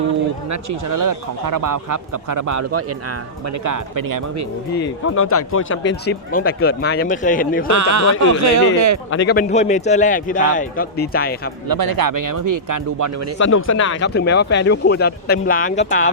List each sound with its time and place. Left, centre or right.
0.5 s speech: right
4.7 s speech: left
7.7 s speech: right
9.0 s speech: left
11.7 s speech: right
13.4 s speech: left